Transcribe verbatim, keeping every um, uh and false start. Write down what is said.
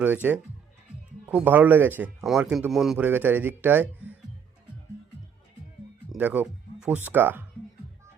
রয়েছে। খুব ভালো লেগেছে আমার, কিন্তু মন ভরে গেছে। আর এদিকটায় দেখো ফুচকা।